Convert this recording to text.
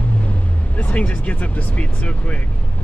This thing just gets up to speed so quick.